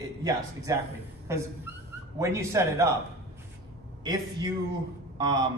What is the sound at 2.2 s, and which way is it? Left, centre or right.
Speech, centre.